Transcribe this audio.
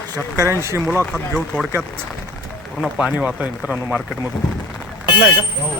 शेतकऱ्यांशी मुलाखत घेऊ थोडक्यात. पूर्ण पाणी वाहत आहे मित्रांनो मार्केटमधून. आपलं आहे का?